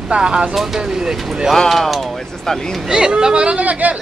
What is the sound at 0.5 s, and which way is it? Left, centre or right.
Speech, centre.